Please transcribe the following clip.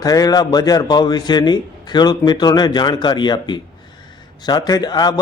થયેલા બજાર ભાવ વિશેની ખેડૂત મિત્રોને જાણકારી આપી. સાથે જ આ.